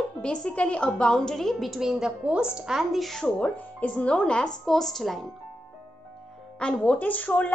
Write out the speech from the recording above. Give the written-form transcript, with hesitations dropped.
Basically, a boundary between the coast and the shore is known as coastline. And what is shoreline?